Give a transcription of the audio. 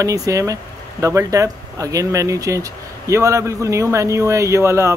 नहीं, सेम है। Double tap again menu change. ये वाला बिल्कुल न्यू मेन्यू है, ये वाला।